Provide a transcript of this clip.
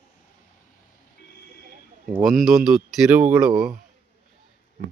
ಒಂದೊಂದು ತಿರುವುಗಳು.